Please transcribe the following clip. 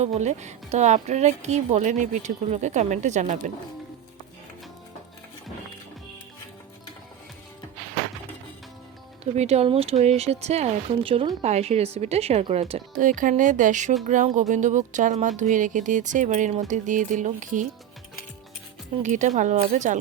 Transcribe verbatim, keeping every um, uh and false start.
বলে। তো আপনারা কি বলেন এই পিঠেগুলোকে কমেন্টে জানাবেন। তো পিঠে অলমোস্ট হয়ে এসেছে, আর এখন চলুন পায়েসের রেসিপিটা শেয়ার করা যাক। তো এখানে দেড়শো গ্রাম গোবিন্দভোগ চাল মা ধুয়ে রেখে দিয়েছে। এবার এর মধ্যে দিয়ে দিল ঘি। ঘিটা ভালোভাবে জাল।